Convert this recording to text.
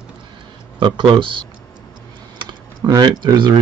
Up close. Alright, there's the